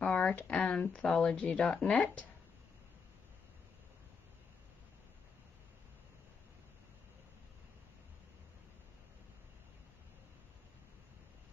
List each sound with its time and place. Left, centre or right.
0.2 s speech: left